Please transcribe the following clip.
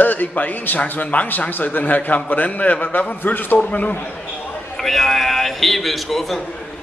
Ikke bare én chance, men mange chancer i den her kamp. Hvad for en følelse står du med nu? Jamen, jeg er helt vildt skuffet.